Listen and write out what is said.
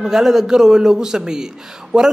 Magaalada Garowe loogu sameeyey.